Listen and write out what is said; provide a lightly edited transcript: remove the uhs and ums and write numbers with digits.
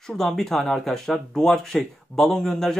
Şuradan bir tane arkadaşlar duvar balon göndereceğim.